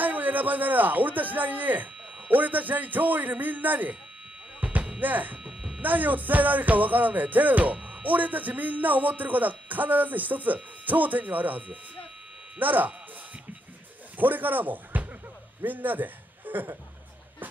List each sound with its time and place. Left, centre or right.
0.0 s a man's voice: right
2.1 s music: right
5.0 s music: right
5.4 s music: centre
5.8 s music: right
14.1 s a man's voice: right